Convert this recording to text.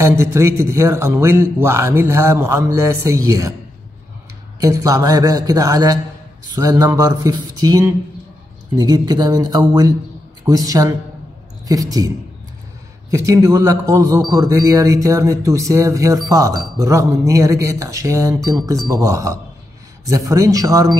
And treated her unwell، وعاملها معاملة سيئة. اطلع معايا بقى كده على السؤال number 15، نجيب كده من أول question 15. 15 بيقول لك although Cordelia returned to save her father، بالرغم ان هي رجعت عشان تنقذ باباها، the French army.